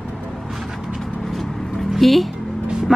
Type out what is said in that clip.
I